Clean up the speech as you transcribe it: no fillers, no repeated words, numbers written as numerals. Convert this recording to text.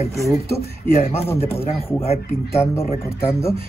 El producto y además donde podrán jugar pintando, recortando.